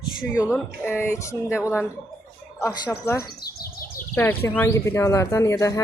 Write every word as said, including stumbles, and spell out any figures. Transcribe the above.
Şu yolun e, içinde olan ahşaplar belki hangi binalardan ya da.